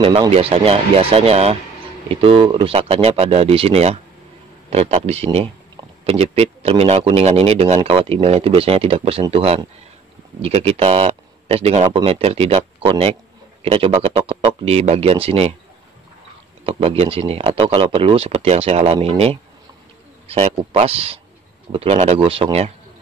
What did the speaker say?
Memang biasanya itu rusakannya pada di sini ya, terletak di sini. Penjepit terminal kuningan ini dengan kawat emailnya itu biasanya tidak bersentuhan. Jika kita tes dengan avometer tidak connect, kita coba ketok-ketok di bagian sini, ketok bagian sini, atau kalau perlu seperti yang saya alami ini, saya kupas, kebetulan ada gosong ya.